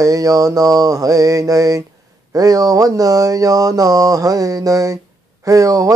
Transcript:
Ya na hey nay hey yo na ya na hey nay hey yo.